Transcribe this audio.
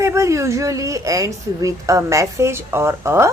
Fable usually ends with a message or a